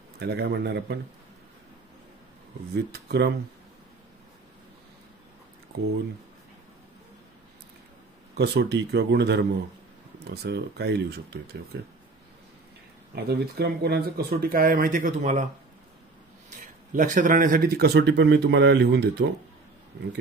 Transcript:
याला काय म्हणणार आपण? व्युत्क्रम कोन कसोटी किंवा गुणधर्म असं काही लिहू शकतो इथे. ओके, आता व्युत्क्रम कोणाचं कसोटी काय आहे माहिती आहे का तुम्हाला? लक्षात राहण्यासाठी ती कसोटी पण मी तुम्हाला लिहून देतो. ओके.